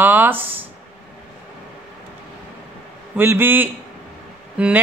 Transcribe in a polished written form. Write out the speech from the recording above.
Mass will be net.